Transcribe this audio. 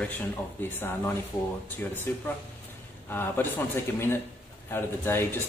Direction of this 94 Toyota Supra. But I just want to take a minute out of the day just